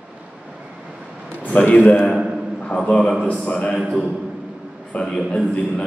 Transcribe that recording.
Fa idza hadaratis salatu falyu'adzin.